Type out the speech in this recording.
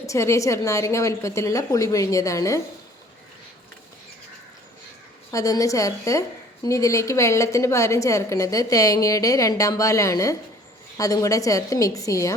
ചെറിയ ചെറുനാരങ്ങ വലുപ്പത്തിലുള്ള പുളി പിഴിഞ്ഞതാണ്. അതൊന്ന് ചേർത്ത് ഇനി ഇതിലേക്ക് വെള്ളത്തിന് പകരം ചേർക്കുന്നത് തേങ്ങയുടെ രണ്ടാം പാലാണ്. അതും കൂടെ ചേർത്ത് മിക്സ് ചെയ്യാം.